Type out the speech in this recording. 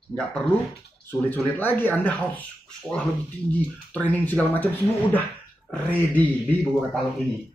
Nggak perlu sulit-sulit lagi, Anda harus sekolah lebih tinggi, training segala macam, semua udah ready di buku katalog ini.